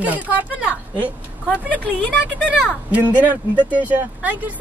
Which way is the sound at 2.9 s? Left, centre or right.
Centre.